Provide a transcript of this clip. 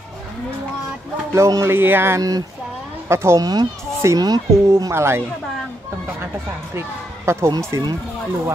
โรงเรียน ประถมสิมภูมิอะไร ต้องอ่านภาษาอังกฤษ ประถมสิม หลว